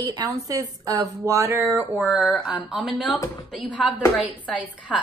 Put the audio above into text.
8 ounces of water or almond milk, that you have the right size cup.